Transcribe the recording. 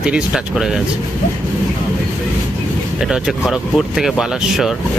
30 touch করে গেছে। এটা হচ্ছে খড়গপুর থেকে বালাসোর।